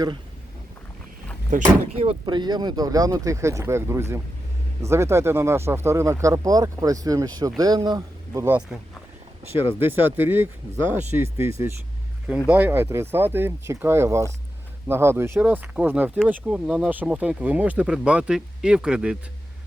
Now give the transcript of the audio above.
Так що такий от приємний доглянутий хетчбек, друзі. Завітайте на наш авторинок Карпарк, працюємо щоденно. Будь ласка, ще раз, 10 рік за 6 тисяч. Hyundai i30 чекає вас. Нагадую ще раз, кожну автівочку на нашому авторинку ви можете придбати і в кредит.